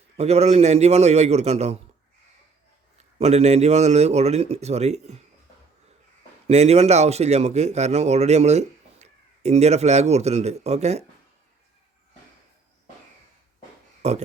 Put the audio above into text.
Okay, ഇവിടെ 91 ഒഴിവാക്കി കൊടുക്കാം കേട്ടോ. വേണ്ട, 91 എന്നുള്ളത് ഓൾറെഡി, സോറി, 91-ന്റെ ആവശ്യമില്ല നമുക്ക്. കാരണം ഓൾറെഡി നമ്മൾ ഇന്ത്യയുടെ ഫ്ലാഗ് കൊടുത്തിട്ടുണ്ട്. ഓക്കെ.